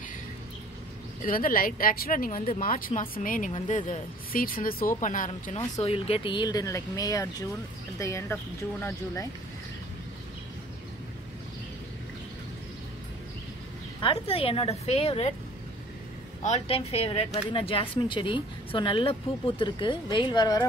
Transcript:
இது வந்து லைட் ஆக்சுவலாக நீங்கள் வந்து மார்ச் மாதமே நீங்கள் வந்து இது சீட்ஸ் வந்து சோ பண்ண ஆரம்பிச்சணும். So you'll get yield in like May or June, at the end of June or July. அடுத்தது என்னோட favourite, all time favourite பார்த்தீங்கன்னா ஜாஸ்மின் செடி. ஸோ நல்ல பூ பூத்துருக்கு. வெயில் வர வர.